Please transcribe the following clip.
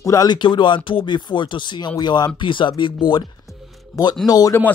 Could I lick you with one 2x4 to see and we one piece of big board. But no, them a